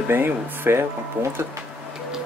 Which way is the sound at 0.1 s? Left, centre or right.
Right.